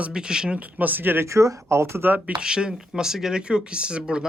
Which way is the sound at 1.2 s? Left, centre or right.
Right.